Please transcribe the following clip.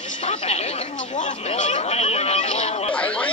Stop that! You're hitting the wall.